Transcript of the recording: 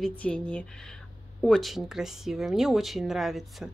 Цветении. Очень красивый, мне очень нравится.